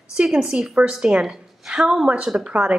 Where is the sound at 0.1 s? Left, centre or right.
Centre.